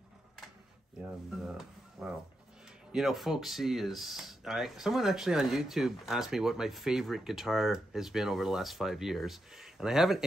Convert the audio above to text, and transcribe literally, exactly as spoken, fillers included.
And uh, wow. You know, Folksy is, I, someone actually on YouTube asked me what my favorite guitar has been over the last five years, and I haven't.